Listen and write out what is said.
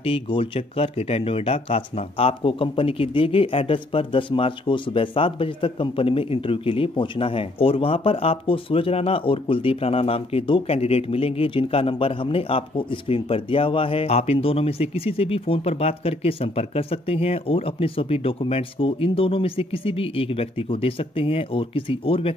गोल चक्कर, ग्रेटर नोएडा, कासना। आपको कंपनी के दिए गए एड्रेस पर 10 मार्च को सुबह 7 बजे तक कंपनी में इंटरव्यू के लिए पहुंचना है और वहां पर आपको सूरज राणा और कुलदीप राणा नाम के दो कैंडिडेट मिलेंगे, जिनका नंबर हमने आपको स्क्रीन पर दिया हुआ है। आप इन दोनों में से किसी से भी फोन पर बात करके संपर्क कर सकते हैं और अपने सभी डॉक्यूमेंट्स को इन दोनों में से किसी भी एक व्यक्ति को दे सकते हैं और किसी और व्यक्ति।